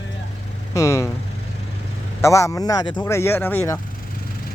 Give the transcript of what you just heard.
แต่ว่ามันน่าจะทุกได้เยอะนะพี่เนาะ